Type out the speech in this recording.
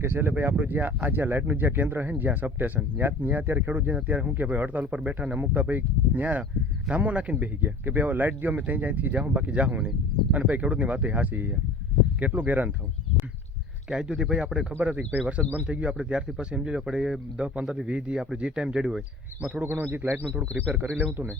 કે છેલ્લે ભાઈ આપણું જ્યાં લાઇટનું જ્યાં કેન્દ્ર છે ને, જ્યાં સબસ્ટેશન, ત્યાં અત્યારે ખેડૂત જઈને અત્યારે શું કે ભાઈ હડતાલ ઉપર બેઠા ને અમુક તો ભાઈ ત્યાં ધામો નાખીને બેસી ગયા કે ભાઈ હવે લાઇટ દો, અમે ત્યાં જ્યાંથી જાઉં, બાકી જાઉં નહીં. અને ભાઈ ખેડૂતની વાત હાસી યાર, કેટલું હેરાન થવું કે આજ સુધી ભાઈ આપણે ખબર હતી કે ભાઈ વરસાદ બંધ થઈ ગયો, આપણે ત્યારથી પછી સમજી લો પડે 10, 15થી 20 દી આપણે જે ટાઈમ જડ્યું હોય એમાં થોડું ઘણું જે લાઇટનું થોડુંક રિપેર કરી લેવું હતું ને.